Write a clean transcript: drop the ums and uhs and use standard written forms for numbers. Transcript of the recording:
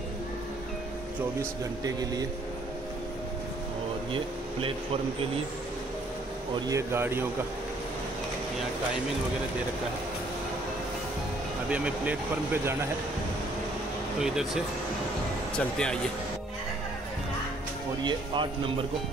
24 घंटे के लिए, और ये प्लेटफॉर्म के लिए, और ये गाड़ियों का यहाँ टाइमिंग वगैरह दे रखा है। अभी हमें प्लेटफॉर्म पे जाना है तो इधर से चलते हैं, आइए। और ये 8 नंबर को।